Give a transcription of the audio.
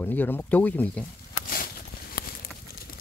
Nó vô nó móc chuối chứ gì chứ.